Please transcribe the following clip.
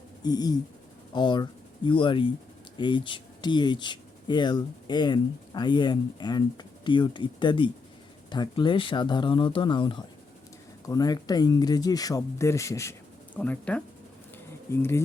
EE, or, URE, H, TH, L, N, IN, and, tute ইত্যাদি থাকলে সাধারণত noun হয়। কোনো একটা ইংরেজি শব্দের শেষে, কোনো একটা ইংরেজি।